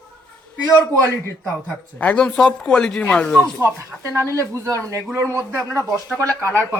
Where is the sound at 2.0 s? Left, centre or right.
Centre.